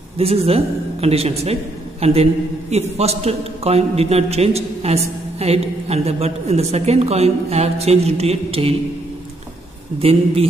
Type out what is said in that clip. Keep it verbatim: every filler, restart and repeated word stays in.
This is the conditions, right? And then if first coin did not change as head and the but in the second coin have changed into a tail, then we